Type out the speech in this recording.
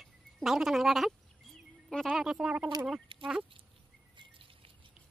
भाइहरू चढ्न भनेर गएका छन्। रुखमा चढेर त्यहाँ सुगा बस्छन् भनेर गएका छन्।